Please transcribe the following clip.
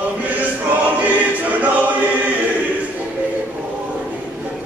From eternal years.